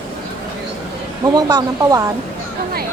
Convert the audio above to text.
มะม่วงเบาน้ำปลาหวาน เท่าไหร่